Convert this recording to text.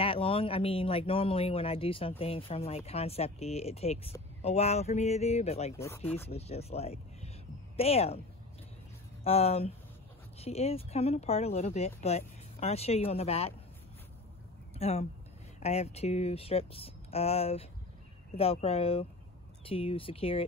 That long, I mean, like normally when I do something from like Concepty, it takes a while for me to do, but like this piece was just like, bam. She is coming apart a little bit, but I'll show you on the back. I have two strips of Velcro to secure it.